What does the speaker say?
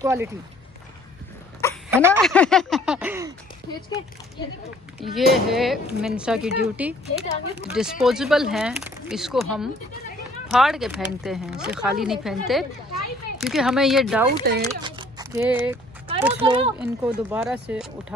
Quality है ना। ये है मिनसा की ड्यूटी। डिस्पोजेबल हैं, इसको हम फाड़ के फेंकते हैं, इसे खाली नहीं फेंकते, क्योंकि हमें ये डाउट है कि कुछ लोग इनको दोबारा से उठा।